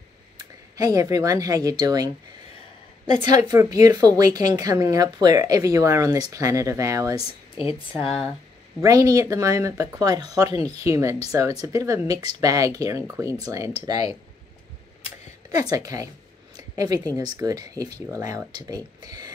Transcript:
Hey everyone, how you doing? Let's hope for a beautiful weekend coming up wherever you are on this planet of ours. It's rainy at the moment, but quite hot and humid, so it's a bit of a mixed bag here in Queensland today. But that's okay. Everything is good if you allow it to be.